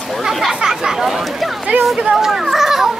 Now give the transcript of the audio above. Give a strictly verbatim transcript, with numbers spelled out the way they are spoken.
Daddy, look at that one.